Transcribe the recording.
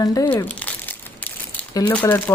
అంటే yellow colour.